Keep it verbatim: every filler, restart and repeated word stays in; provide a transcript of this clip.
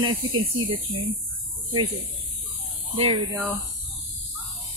Know if you can see the train. Where is it? There we go.